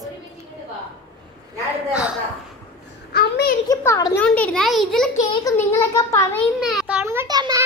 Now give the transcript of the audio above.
അമ്മ എനിക്ക് പറഞ്ഞോണ്ടിരുന്ന ഇതിൽ കേക്ക് നിങ്ങളൊക്കെ പറയുന്നേ. തുടങ്ങട്ടെ അമ്മ.